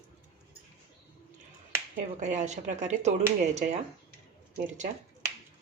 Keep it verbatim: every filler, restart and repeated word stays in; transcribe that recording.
हे बघा, या अशा प्रकारे तोडून घ्यायच्या या मिरच्या.